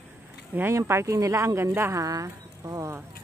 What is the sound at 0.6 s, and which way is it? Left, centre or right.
Speech, right.